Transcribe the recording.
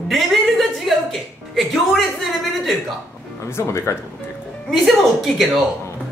レベルが違うけ。いや、行列のレベルというか。店もでかいってこと？結構。店も大きいけど、